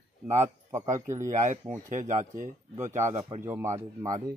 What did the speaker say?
नाथ पकड़ के लिए आए, पूछे जाचे, दो चार रफड़ जो मारे मारे।